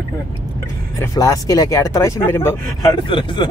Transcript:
ഒരു ഫ്ലാസ്കിലൊക്കെ അടുത്ത പ്രാവശ്യം വരുമ്പോൾ. അടുത്ത പ്രാവശ്യം.